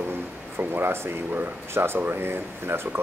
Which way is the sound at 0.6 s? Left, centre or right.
Right.